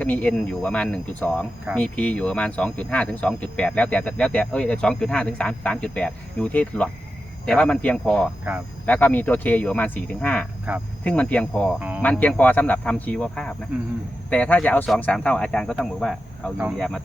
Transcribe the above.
ก็มี N อยู่ประมาณ 1.2 ครับ มี P อยู่ประมาณ 2.5 ถึง 2.8 แล้วแต่เอ้ย2.5 ถึง 3 3.8 อยู่ที่หลอดแต่ว่ามันเพียงพอ ครับ แล้วก็มีตัว K อยู่ประมาณ 4 ถึง 5 ครับ ซึ่งมันเพียงพอ อ๋อ มันเพียงพอสำหรับทำชีวภาพนะ อืม แต่ถ้าจะเอา 2 3 เท่าอาจารย์ก็ต้องบอกว่าเอายูเรียมา